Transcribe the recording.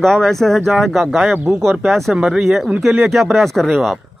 गांव ऐसे हैं जहां गाय भूख और प्यास से मर रही है, उनके लिए क्या प्रयास कर रहे हो आप?